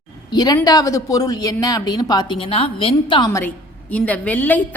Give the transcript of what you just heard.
இரண்டாவது பொருள் என்ன அப்படின்னு பார்த்தீங்கன்னா வெண்தாமரை. இந்த வெள்ளை